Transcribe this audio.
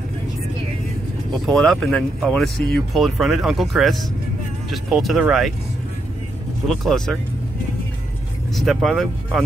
I'm scared. We'll pull it up, and then I want to see you pull in front of Uncle Chris. Just pull to the right. A little closer. Step on